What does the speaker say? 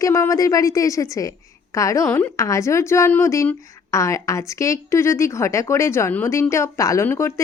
মামাদের বাড়িতে এসেছে, কারণ আজ ওর জন্মদিন। আর আজকে একটু যদি ঘটা করে জন্মদিনটা পালন করতে।